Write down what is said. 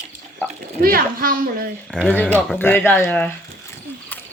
ทุกอย่างพังหมดเลย รู้สึกว่า ผักกาด ไม่ได้ใช่ไหม